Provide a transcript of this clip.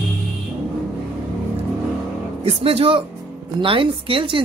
इसमें जो 9 scale change.